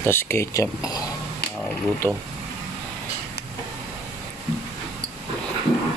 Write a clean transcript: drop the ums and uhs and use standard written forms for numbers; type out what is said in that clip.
Tas ketchup. Gutom.